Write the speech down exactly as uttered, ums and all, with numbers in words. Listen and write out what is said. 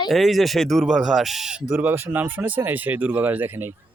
এই যে সেই দুর্বাঘাস, দুর্বাঘাসের নাম শুনেছেন? এই সেই দুর্বাঘাস দেখেন এই।